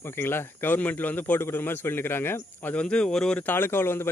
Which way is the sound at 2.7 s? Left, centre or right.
Centre.